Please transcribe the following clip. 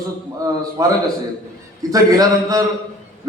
स्मारक असेल, तिथं गेल्यानंतर.